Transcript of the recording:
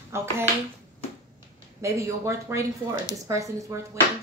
Okay? Maybe you're worth waiting for, or this person is worth waiting.